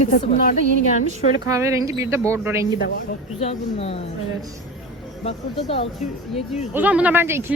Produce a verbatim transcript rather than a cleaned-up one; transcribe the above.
Takımlarda yeni gelmiş. Şöyle kahverengi, bir de bordo rengi de var. Çok güzel bunlar. Evet. Bak burada da altı yüz yedi yüz. O zaman buna bence iki.